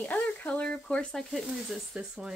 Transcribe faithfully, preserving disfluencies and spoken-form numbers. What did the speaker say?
The other color, of course, I couldn't resist this one.